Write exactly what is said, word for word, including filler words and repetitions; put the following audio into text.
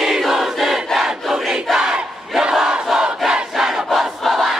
De tanto gritar, eu voz rouca já não posso falar.